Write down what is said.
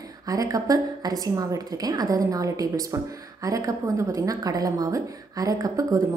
அரை கப்பு அரிசி மாவு எடுத்திருக்கேன், அதாவது 4 டேபிள் ஸ்பூன். அரை கப்பு வந்து பார்த்திங்கன்னா கடலை மாவு, அரை கப்பு கோதுமை.